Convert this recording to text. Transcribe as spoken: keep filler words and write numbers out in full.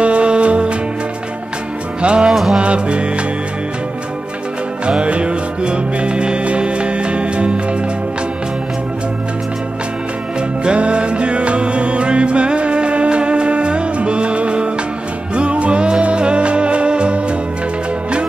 How happy I used to be. Can you remember the way you